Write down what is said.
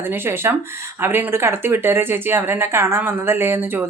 അതിനുശേഷം അവരെ ഇങ്ങോട്ട് കടത്തി വിട്ടേരെ ചേച്ചി, അവരെന്നെ കാണാൻ വന്നതല്ലേ എന്ന് ചോദിച്ചു.